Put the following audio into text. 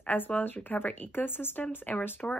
as well as recover ecosystems and restore